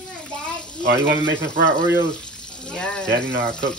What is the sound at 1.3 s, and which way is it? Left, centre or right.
Speech, right.